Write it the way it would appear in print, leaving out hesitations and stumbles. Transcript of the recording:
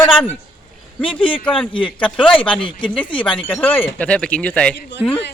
นั้น มีพีกว่านั้นอีกกระเทยบานี่กินจังซี่บานี่กระเทย กระเทยไปกินอยู่ไส หืม